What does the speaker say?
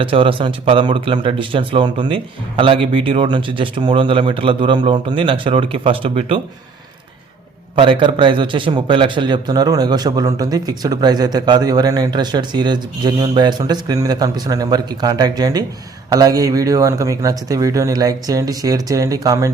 చౌరస్తా నుంచి 13 కిలోమీటర్ డిస్టెన్స్లో ఉంటుంది. అలాగే బీటీ రోడ్ నుంచి జస్ట్ 300 మీటర్ల దూరంలో ఉంటుంది. నక్ష రోడ్కి first bit. Per acre price వచ్చేసి 30 లక్షలు చెప్తున్నారు. నెగోషియబుల్ ఉంటుంది, ఫిక్స్డ్ ప్రైస్ అయితే కాదు. ఎవరైనా interested, serious, genuine buyers ఉంటే స్క్రీన్ మీద కనిపిస్తున్న నెంబర్కి కాంటాక్ట్ చేయండి. అలాగే ఈ వీడియో కనుక మీకు నచ్చితే వీడియోని లైక్ చేయండి, షేర్ చేయండి, కామెంట్.